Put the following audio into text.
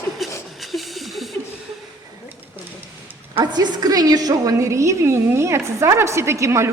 А ці скрині, що вони рівні? Ні, це зараз всі такі малюють.